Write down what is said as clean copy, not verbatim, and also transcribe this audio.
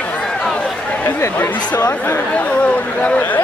Look at that dude, he's still out there.